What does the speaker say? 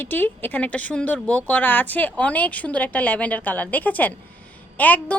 এখানে একটা সুন্দর বো করা আছে, অনেক সুন্দর একটা ল্যাভেন্ডার কালার, দেখেছেন? একদম।